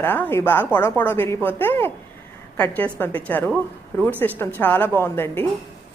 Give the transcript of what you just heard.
ఇవి బాగా పొడవు పొడవు పెరిగిపోతే కట్ చేసి పంపించారు. రూట్ సిస్టమ్ చాలా బాగుందండి.